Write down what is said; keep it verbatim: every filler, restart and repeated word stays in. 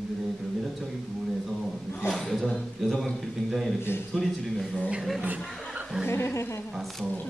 그런 매력적인 부분에서 이렇게 여자 여자 관객들이 굉장히 이렇게 소리 지르면서 이렇게 어, 봐서.